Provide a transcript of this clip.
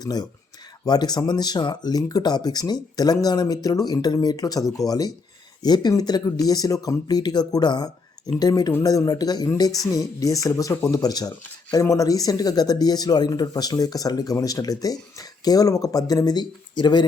ఉన్నాయో వాటికి సంబంధించిన లింక్ టాపిక్స్ని తెలంగాణ మిత్రులు ఇంటర్మీడియట్లో చదువుకోవాలి. ఏపీ మిత్రులకు డిఎస్సిలో కంప్లీట్గా కూడా ఇంటర్మీడియట్ ఉన్నది ఉన్నట్టుగా ఇండెక్స్ని డిఎస్ సిలబస్లో పొందుపరిచారు. కానీ మొన్న రీసెంట్గా గత డిఎస్సిలో అడిగినటువంటి ప్రశ్నల యొక్క సరళి గమనించినట్లయితే కేవలం ఒక 18, 22.